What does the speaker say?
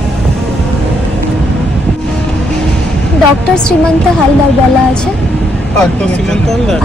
Doctor Shrimanta Haldar বলা আছে। শ্রীমন্ত হালদার।